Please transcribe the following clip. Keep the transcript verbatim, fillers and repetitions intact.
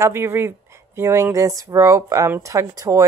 I'll be reviewing this rope um, tug toy.